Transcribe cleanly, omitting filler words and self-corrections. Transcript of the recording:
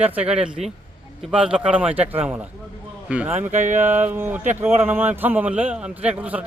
चारच्या गाडी आली, ती ती बाजूला काढा माझी ट्रॅक्टर आम्हाला. आणि आम्ही काही ट्रॅक्टर वडा ना, आम्ही थांबा म्हणलं, आमचा ट्रॅक्टर दुसरा.